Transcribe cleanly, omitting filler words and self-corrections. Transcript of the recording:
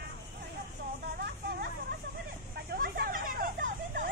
用走的，拉手拉手拉手，快点！把球踢走，快点，踢走，踢走。